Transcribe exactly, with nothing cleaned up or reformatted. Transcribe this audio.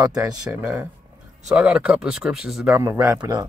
That shit, man. So I got a couple of scriptures that I'm gonna wrap it up.